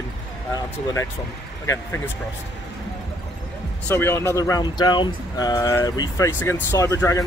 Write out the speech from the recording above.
Until the next one. Again, fingers crossed. So we are another round down. We face against Cyber Dragon.